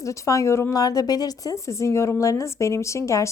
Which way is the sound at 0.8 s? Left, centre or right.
Left.